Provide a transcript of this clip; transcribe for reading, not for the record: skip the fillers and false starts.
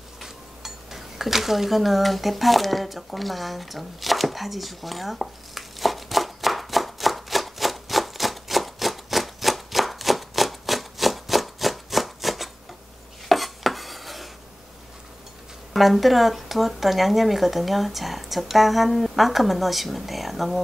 그리고 이거는 대파를 조금만 좀 다지주고요. 만들어 두었던 양념이거든요. 자, 적당한 만큼만 넣으시면 돼요. 너무